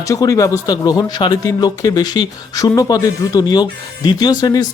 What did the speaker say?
কার্যকরী ব্যবস্থা গ্রহণ, 3.5 লক্ষের বেশি শূন্য পদে দ্রুত নিয়োগ, দ্বিতীয় শ্রেণীর।